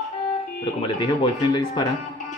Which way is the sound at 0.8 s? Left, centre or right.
Centre.